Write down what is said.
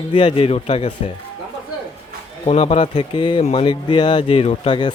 দিয়া যে রোডটা গেছে, কোনাপাড়া থেকে মানিকদিয়া যে রোডটা গেছে।